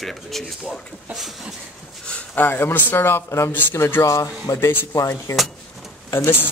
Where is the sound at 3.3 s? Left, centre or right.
Left.